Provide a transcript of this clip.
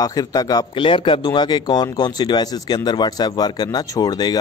आखिर तक आप क्लियर कर दूंगा कि कौन कौन सी डिवाइसेस के अंदर व्हाट्सएप वर्क करना छोड़ देगा।